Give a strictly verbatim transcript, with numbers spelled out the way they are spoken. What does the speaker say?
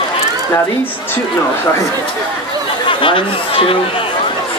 Now these two, no, sorry. One, two.